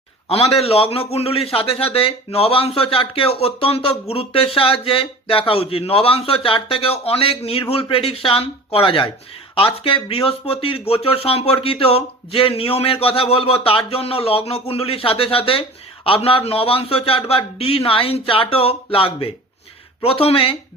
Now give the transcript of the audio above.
আমাদের লগ্নকুণ্ডলীর সাথে সাথে নবাংশ চার্টকে অত্যন্ত গুরুত্বের সাহায্যে দেখা উচিত। নবাংশ চার্ট থেকে অনেক নির্ভুল প্রেডিকশান করা যায়। আজকে বৃহস্পতির গোচর সম্পর্কিত যে নিয়মের কথা বলবো, তার জন্য লগ্নকুণ্ডলীর সাথে সাথে আপনার নবাংশ চার্ট বা D9 চার্টও লাগবে। প্রথমে।